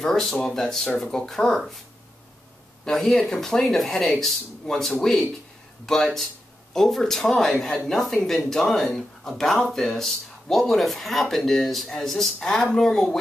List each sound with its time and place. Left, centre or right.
0.0 s speech: centre
2.8 s speech: centre